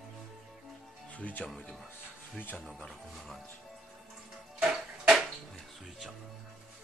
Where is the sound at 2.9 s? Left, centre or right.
Centre.